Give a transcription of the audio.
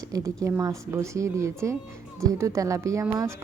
এদিকে মাছ বসিয়ে দিয়েছে, যেহেতু তেলাপিয়া মাছ।